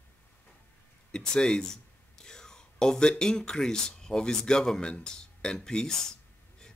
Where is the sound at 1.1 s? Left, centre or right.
Centre.